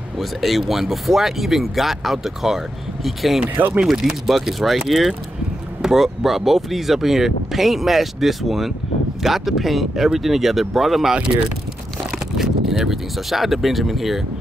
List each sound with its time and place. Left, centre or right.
0.2 s speech: centre
3.5 s speech: right
3.8 s speech: centre
12.4 s speech: centre